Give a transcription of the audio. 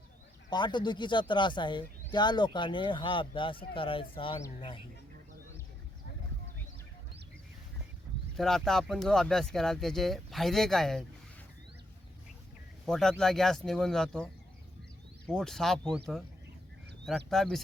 पाठदुखीचा त्रास आहे त्या लोकांनी हा अभ्यास करायचा नाही. तर आता आपण जो अभ्यास केला त्याचे फायदे काय आहेत? पोटातला गॅस निघून जातो, पोट साफ होतं, रक्ताभिसरण.